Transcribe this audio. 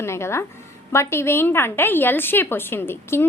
ఉన్నాయి కదా, బట్ ఇవేంటంటే ఎల్ షేప్ వచ్చింది. కింద.